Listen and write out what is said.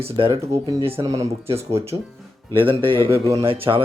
డైరెక్ట్గా ఓపెన్ చేసినా మనం బుక్ చేసుకోవచ్చు, లేదంటే ఏవేవి ఉన్నాయి చాలా.